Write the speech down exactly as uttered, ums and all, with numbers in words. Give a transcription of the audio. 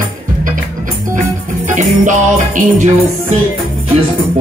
And all the angels say just before.